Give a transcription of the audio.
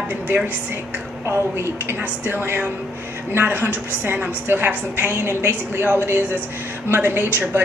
I've been very sick all week and I still am not 100%. I'm still have some pain, and basically all it is is Mother Nature. But